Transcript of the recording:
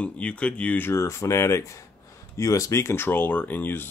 You could use your Fanatec USB controller and use